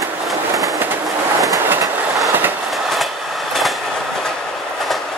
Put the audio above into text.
(no speech)